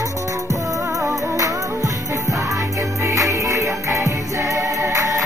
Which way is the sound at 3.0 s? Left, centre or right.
Right.